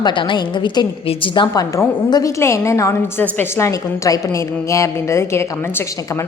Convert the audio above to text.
But ஆனால் எங்கள் வீட்டில் இன்றைக்கி வெஜ் தான் பண்ணுறோம். உங்கள் வீட்டில் என்ன நான்வெஜ் ஸ்பெஷலாக இன்றைக்கி வந்து ட்ரை பண்ணியிருக்கீங்க அப்படின்றது கீழே comment section comment.